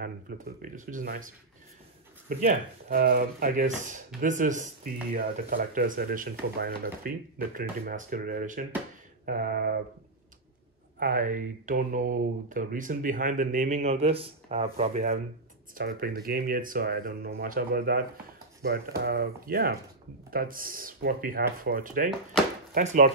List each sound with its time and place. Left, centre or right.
0.6 s speech: right
11.0 s speech: right
15.7 s speech: right
22.3 s speech: centre
22.8 s speech: right